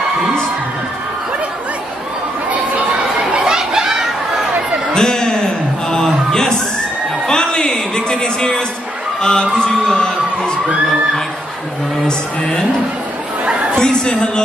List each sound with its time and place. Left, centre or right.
3.3 s chatter: centre
4.9 s a sound: centre
7.2 s music: centre
9.2 s a woman's voice: centre
13.7 s a woman's voice: centre